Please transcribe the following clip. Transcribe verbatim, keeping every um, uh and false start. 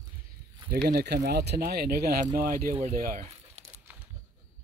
They're gonna come out tonight and they're gonna have no idea where they are.